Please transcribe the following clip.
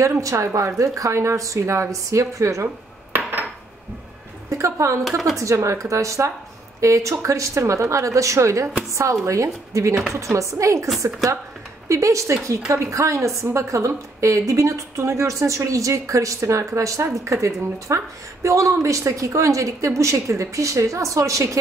Yarım çay bardağı kaynar su ilavesi yapıyorum. Kapağını kapatacağım arkadaşlar. Çok karıştırmadan arada şöyle sallayın, dibine tutmasın. En kısıkta bir 5 dakika bir kaynasın bakalım. Dibine tuttuğunu görürseniz şöyle iyice karıştırın arkadaşlar. Dikkat edin lütfen. Bir 10-15 dakika öncelikle bu şekilde pişireceğiz. Sonra şeker